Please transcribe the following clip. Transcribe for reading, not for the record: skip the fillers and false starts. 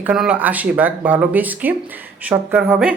এখানে হলো 80 ভাগ, ভালো বীজ কি শতকরা হবে।